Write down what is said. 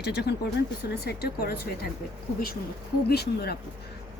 এটা যখন পরবেন পিছনের সাইডটা করচ হয়ে থাকবে। খুবই সুন্দর, খুবই সুন্দর আপু।